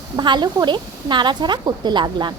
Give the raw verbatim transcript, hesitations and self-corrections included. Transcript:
ভালো করে নাড়াচাড়া করতে লাগলাম।